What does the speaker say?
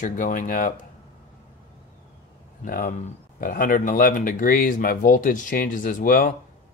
Going up. Now I'm at 111 degrees. My voltage changes as well.